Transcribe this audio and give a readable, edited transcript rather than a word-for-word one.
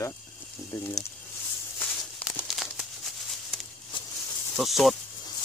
ดึง สดๆ